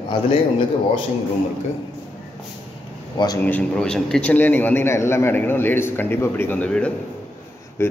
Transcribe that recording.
அதிலே உங்களுக்கு washing room இருக்குது, washing machine provision. கிச்சன்லேயே நீங்கள் வந்தீங்கன்னா எல்லாமே அடங்கிடும். லேடிஸ் கண்டிப்பாக பிடிக்கும் அந்த வீடு. இது.